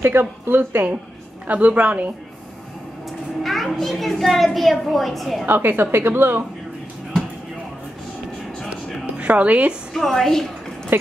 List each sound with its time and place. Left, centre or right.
0.0 s a woman's voice: right
1.5 s a woman's voice: right
3.1 s a child's voice: centre
5.5 s a woman's voice: right
9.2 s speech: right
9.9 s a woman's voice: centre
10.9 s a woman's voice: right